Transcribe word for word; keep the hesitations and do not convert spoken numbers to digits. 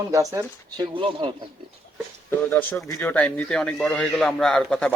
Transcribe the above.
গাছের সেগুলো ভালো থাকবে। তো দর্শক, ভিডিওটা এমনিতে অনেক বড় হয়ে গেল, আমরা আর কথা।